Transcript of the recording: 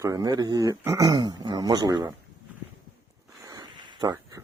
Електроенергії можливе. Так.